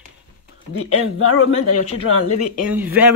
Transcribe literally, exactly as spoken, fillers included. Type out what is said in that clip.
The environment that your children are living in very.